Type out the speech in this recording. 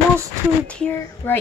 Almost to here, right.